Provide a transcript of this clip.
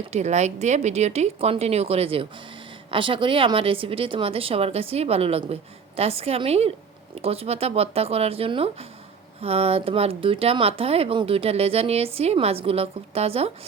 একটি লাইক দিয়ে ভিডিওটি কন্টিনিউ করে যেও। আশা করি আমার রেসিপিটি তোমাদের সবার কাছেই ভালো লাগবে। তা আজকে আমি কচুপাতা ভর্তা করার জন্য তোমার দুইটা মাথা এবং দুইটা লেজা নিয়েছি। মাছগুলো খুব তাজা।